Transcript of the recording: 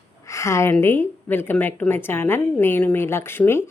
Hi అండి, welcome back to my channel. నేను మీ లక్ష్మి.